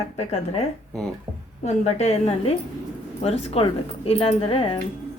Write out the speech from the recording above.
ಹಾಕಬೇಕಾದ್ರೆ ಒಂದು ಬಟ್ಟೆಯಲ್ಲಿ ಒರೆಸ್ಕೊಳ್ಬೇಕು, ಇಲ್ಲಾಂದರೆ.